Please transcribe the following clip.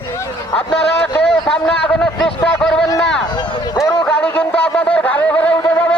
আপনারা কেউ সামনে আগানোর চেষ্টা করবেন না, গরু গাড়ি কিন্তু আপনাদের ঘাড়ে ঘরে উঠে যাবে।